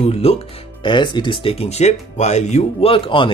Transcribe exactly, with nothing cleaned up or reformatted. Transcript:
Look as it is taking shape while you work on it.